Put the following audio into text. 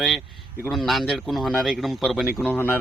आहे, इकडून नांदेडकडून होणार आहे, इकडून परभणीकडून होणार.